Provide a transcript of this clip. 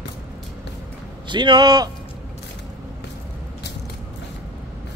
Sino!